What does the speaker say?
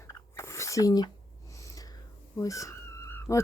В сіні. Ось.